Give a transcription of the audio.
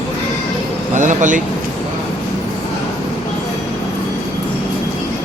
Madanapalle.